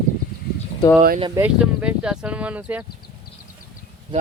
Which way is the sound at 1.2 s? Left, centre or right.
Centre.